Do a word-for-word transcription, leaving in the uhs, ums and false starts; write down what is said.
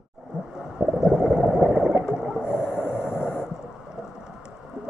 (no speech)